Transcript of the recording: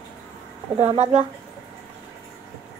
Udah amat lah.